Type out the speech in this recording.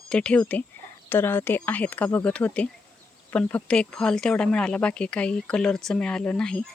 ते ठेवते. तर ते आहेत का बघत होते, पण फक्त एक फॉल तेवढा मिळाला, बाकी काही कलरचं मिळालं नाही.